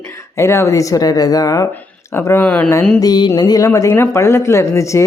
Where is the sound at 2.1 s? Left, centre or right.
Left.